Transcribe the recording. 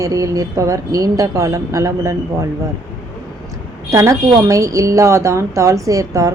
நெறியில் நிற்பவர் நீண்ட காலம் நலமுடன் வாழ்வர். தனக்குவமை இல்லாதான் தாள்சேர்ந்தார்.